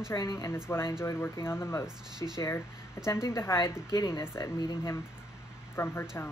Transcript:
Training, and it's what I enjoyed working on the most, she shared, attempting to hide the giddiness at meeting him from her tone.